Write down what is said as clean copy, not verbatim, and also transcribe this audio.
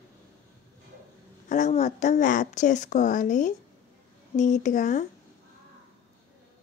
అలా మొత్తం వ్యాప్ చేసుకోవాలి నీట్గా.